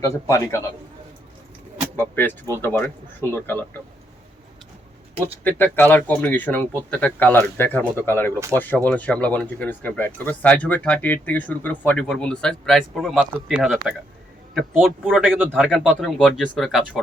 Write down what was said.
এটা হচ্ছে পানি কালার বা পেস্ট বলতে পারেন, খুব সুন্দর কালারটা। প্রত্যেকটা কালার কম্বিনেশন এবং প্রত্যেকটা কালার দেখার মতো কালার এগুলো। ফর্সা বলেন, শ্যামলা বলেন, যেখানে স্ক্রিন ব্রাইট করবে। সাইজ হবে 38 থেকে শুরু করে 44 পর্যন্ত সাইজ। প্রাইস পড়বে মাত্র 3000 টাকা। এটা পুরোটা কিন্তু ধারকান পাথর এবং গর্জিয়াস করে কাজ করা।